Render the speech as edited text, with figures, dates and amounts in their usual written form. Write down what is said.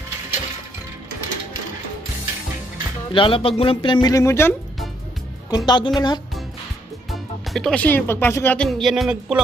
Ilalapag mo lang pinamili mo dyan. Kontado na lahat. Ito kasi, pagpasok natin, yan ang nagpula.